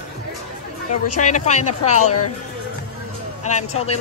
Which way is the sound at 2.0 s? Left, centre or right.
Left.